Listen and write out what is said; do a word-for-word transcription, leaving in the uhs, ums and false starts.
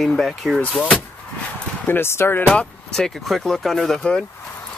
Back here as well. I'm gonna start it up, take a quick look under the hood.